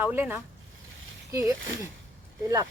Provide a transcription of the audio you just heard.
लावले ना की ते लागतात.